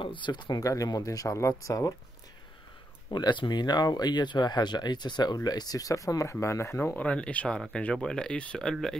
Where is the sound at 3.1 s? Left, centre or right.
Left.